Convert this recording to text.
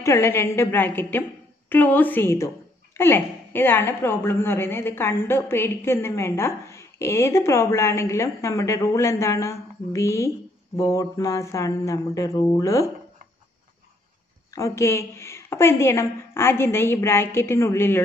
മറ്റുള്ള രണ്ട് ബ്രാക്കറ്റും ക്ലോസ് ചെയ്തു അല്ലേ? ഇതാണ് പ്രോബ്ലം എന്ന് പറയുന്നത്. ഇത് കണ്ട് പേടിക്കൊന്നും വേണ്ട. ഏത് പ്രോബ്ലം ആണെങ്കിലും നമ്മുടെ റൂൾ എന്താണ്? വി ബോഡ്മാസ് ആണ് നമ്മുടെ റൂള്. ഓക്കെ, അപ്പോൾ എന്ത് ചെയ്യണം? ആദ്യം എന്താ ഈ ബ്രാക്കറ്റിനുള്ളിലുള്ള